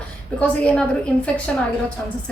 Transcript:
Because ಏನಾದರೂ infection ಆಗಿರೋ chances.